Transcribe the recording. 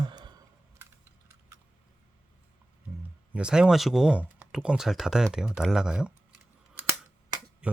이거 사용하시고 뚜껑 잘 닫아야 돼요. 날라가요.